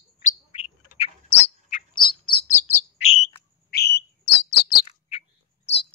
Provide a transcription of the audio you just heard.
(no speech)